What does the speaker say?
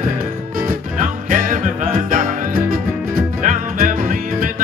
I don't care if I die. Don't ever leave me.